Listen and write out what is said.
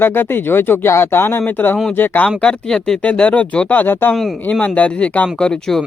પ્રગતિ જોઈ ચૂક્યા હતા. અને મિત્રો, હું જે કામ કરતી હતી તે દરરોજ જોતા જ હતા. હું ઈમાનદારીથી કામ કરું છું.